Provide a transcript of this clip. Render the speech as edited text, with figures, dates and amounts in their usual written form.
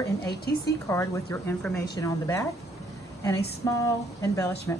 An ATC card with your information on the back and a small embellishment.